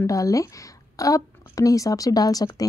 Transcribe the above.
डाल लें, आप अपने हिसाब से डाल सकते हैं।